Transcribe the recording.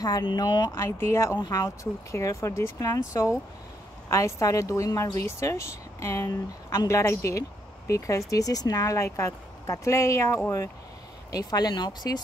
Had no idea on how to care for this plant, so I started doing my research, and I'm glad I did, because this is not like a Cattleya or a Phalaenopsis.